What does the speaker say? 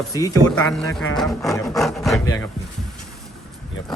สีโจตันนะครับนี่ครับแข็งแรงครับ นี่ครับ